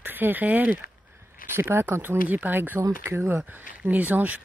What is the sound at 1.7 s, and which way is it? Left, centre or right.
Speech, right.